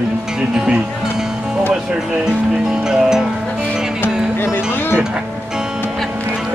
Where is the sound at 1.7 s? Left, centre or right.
Centre.